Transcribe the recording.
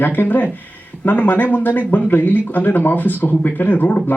ಯಾಕೆಂದ್ರೆ ನನ್ನ ಮನೆ ಮುಂದೆನೇ ಬಂದು ಡೈಲಿ, ಅಂದರೆ ನಮ್ಮ ಆಫೀಸ್ಗೆ ಹೋಗ್ಬೇಕಾದ್ರೆ ರೋಡ್ ಬ್ಲಾಕ್.